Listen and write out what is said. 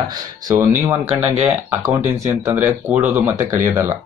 So ನೀವು ಅನ್ಕೊಂಡಂಗೆ accountancy ಅಂತಂದರೆ ಕೂಡೋದು ಮತ್ತು ಕಳಿಯೋದಲ್ಲ.